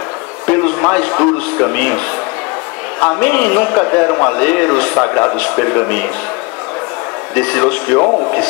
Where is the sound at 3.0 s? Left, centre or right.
Left.